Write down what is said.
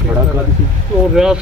بڑا قد سی۔ اوہ ویاہ۔